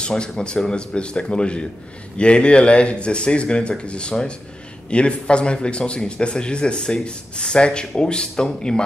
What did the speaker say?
Que aconteceram nas empresas de tecnologia. E aí ele elege 16 grandes aquisições e ele faz uma reflexão seguinte: dessas 16, 7 ou estão em